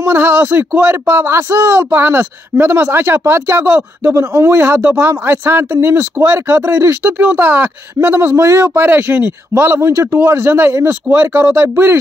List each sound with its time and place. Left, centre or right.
0.0 s speech: right